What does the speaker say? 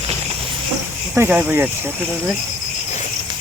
কোথায় গায়েব হয়ে যাচ্ছে এত তাড়াতাড়ি?